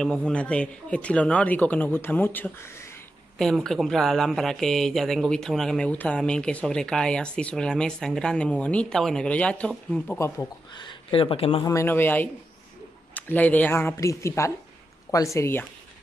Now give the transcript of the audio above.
Tenemos una de estilo nórdico que nos gusta mucho. Tenemos que comprar la lámpara, que ya tengo vista una que me gusta también, que sobrecae así sobre la mesa en grande, muy bonita. Bueno, pero ya esto un poco a poco. Pero para que más o menos veáis la idea principal, cuál sería.